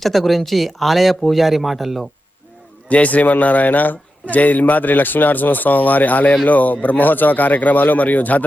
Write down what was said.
గురించి ఆలయ పూజారి మాటల్లో. జై శ్రీమన్నారాయణ. జై లింబాద్రి లక్ష్మీనరసింహస్వామి వారి ఆలయంలో బ్రహ్మోత్సవ కార్యక్రమాలు మరియు జాతర.